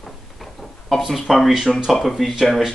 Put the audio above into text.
Optimus Prime Reacher on top of the Generation.